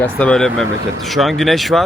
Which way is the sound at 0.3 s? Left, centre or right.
Centre.